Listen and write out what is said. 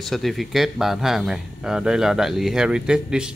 Certificate bán hàng này. Đây là đại lý Heritage.